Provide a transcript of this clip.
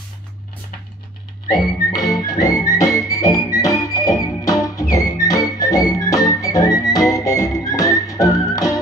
(no speech)